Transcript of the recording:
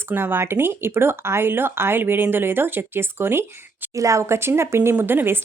వాటిని ఇప్పుడు ఆయిల్లో ఆయిల్ వేడైందో లేదో చెక్ చేసుకొని ఇలా ఒక చిన్న పిండి ముద్దను వేసి.